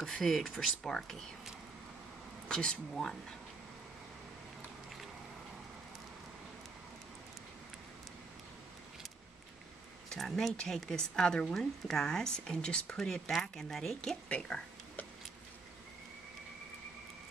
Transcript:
Of food for Sparky. Just one. So I may take this other one, guys, and just put it back and let it get bigger.